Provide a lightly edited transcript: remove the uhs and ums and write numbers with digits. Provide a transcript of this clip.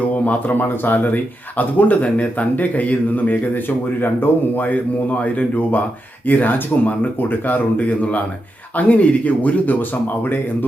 മാത്രമാണ് സാലറി. അതുകൊണ്ട് തന്നെ തന്റെ കയ്യിൽ നിന്നും ഏകദേശം ഒരു 2-ഓ 3-ഓ ആയിരം രൂപ ഈ രാജ്കുമാറിന് കൊടുക്കാറുണ്ട് എന്നുള്ളതാണ്. അങ്ങനെ ഇരിക്കെ ഒരു ദിവസം അവിടെ എന്തോ